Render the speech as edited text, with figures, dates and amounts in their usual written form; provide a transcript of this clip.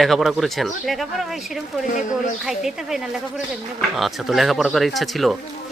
লেখাপড়া করেছেন? লেখাপড়া ভাই সেরকম করিনি, গরিব, খাইতেই তো পাই না, লেখাপড়া কেমনে করি? আচ্ছা, তো লেখাপড়া করার ইচ্ছা ছিল?